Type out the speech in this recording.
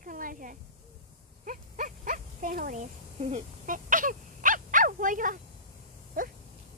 Come on, here. Can hold this. Oh my god.